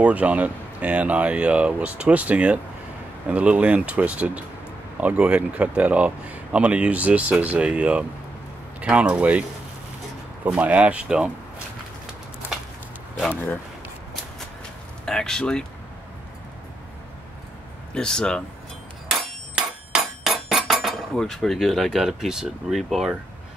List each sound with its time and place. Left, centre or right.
0.0 s speech: centre
10.4 s speech: centre
15.0 s speech: centre
17.9 s speech: centre
19.0 s hammer: centre
20.3 s cutlery: centre
22.8 s speech: centre